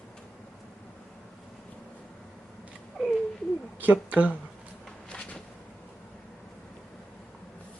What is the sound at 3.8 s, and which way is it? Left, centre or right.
Speech, right.